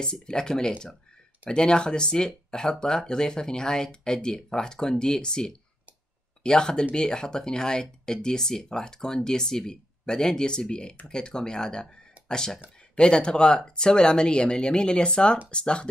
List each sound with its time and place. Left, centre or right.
0.0 s speech: centre